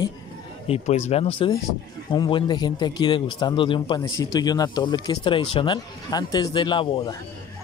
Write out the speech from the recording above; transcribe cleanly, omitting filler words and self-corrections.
Y pues vean ustedes, un buen de gente aquí degustando de un panecito y un atole que es tradicional antes de la boda.